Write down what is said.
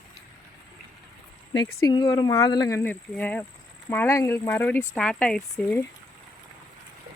Next இங்கே ஒரு மாதுளங்கன்று இருக்குங்க. மழை எங்களுக்கு மறுபடியும் ஸ்டார்ட் ஆயிடுச்சு.